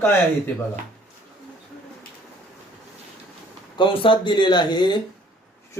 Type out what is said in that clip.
काय आहे ते बघा. कंसात दिलेला आहे.